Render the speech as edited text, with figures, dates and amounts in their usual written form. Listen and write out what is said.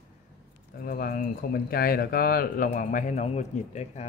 ต้องระวังคมกรรไกรแล้วก็ระวังไม่ให้น้องหงุดหงิดด้วยครับ